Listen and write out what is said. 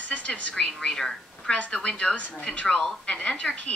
Assistive screen reader. Press the Windows, Control, and Enter key.